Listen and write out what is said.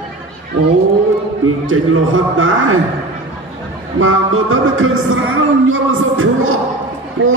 អូ គឺចេញលោហិតដែរ បាទ មើលទៅដូចឃើញស្រាល ញាត់មិនសូវធ្លាប់។